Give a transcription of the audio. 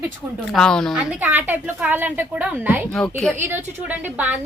ఇప్పించుకుంటున్నారు. అందుకే ఆ టైప్ లో కావాలంటే కూడా ఉన్నాయి. ఇగో ఇది వచ్చి చూడండి.